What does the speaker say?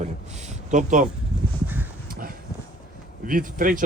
Тобто від 3.